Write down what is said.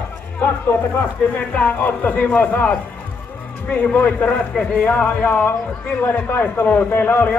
2020 Otto Simo Saas. Mihin voitto ratkesi ja millainen taistelu teillä oli?